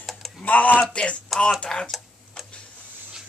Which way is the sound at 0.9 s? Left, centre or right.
Left.